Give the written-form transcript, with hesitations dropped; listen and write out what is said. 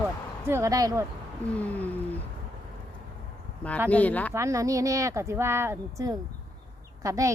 ดซื้อก็ได้โลด อืม บาทนี้ละ ฝันอันนี้แน่ก็สิว่าอันซื้อ ก็ได้